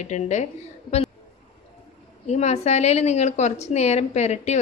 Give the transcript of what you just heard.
അപ്പം ഈ മസാലയിൽ നിങ്ങൾ കുറച്ച് നേരം പുരട്ടി.